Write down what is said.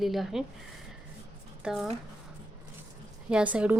आहे. तर या साईडून.